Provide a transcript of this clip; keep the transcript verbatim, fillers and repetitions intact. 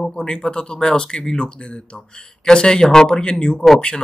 को नहीं पता तो मैं उसके भी लुक दे देता हूँ। कैसे, यहाँ पर ये न्यू का ऑप्शन।